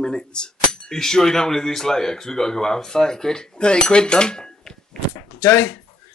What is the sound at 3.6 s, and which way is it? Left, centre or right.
Speech, left.